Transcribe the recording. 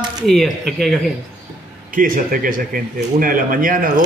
Y hasta que haya gente. ¿Qué es hasta que haya gente? ¿1 de la mañana, 2?